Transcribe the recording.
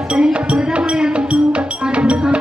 Sehingga perdamaian itu ada bersama.